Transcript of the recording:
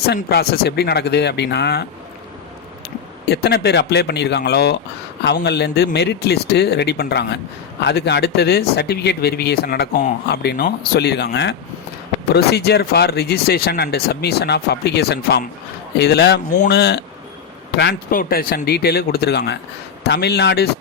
Process எப்படி நடக்குது அப்படின்னா, எத்தனை பேர் அப்ளை பண்ணியிருக்காங்களோ அவங்கலேருந்து merit list ready பண்ணுறாங்க. அதுக்கு அடுத்தது சர்டிஃபிகேட் வெரிஃபிகேஷன் நடக்கும் அப்படின்னும் சொல்லியிருக்காங்க. Procedure for registration and submission of application form. இதில் மூணு டிரான்ஸ்போர்ட்டேஷன் டீட்டெயிலு கொடுத்துருக்காங்க. தமிழ்நாடு.